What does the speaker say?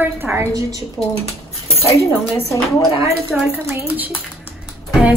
Tarde, tipo... Tarde não, né? Saí no horário, teoricamente.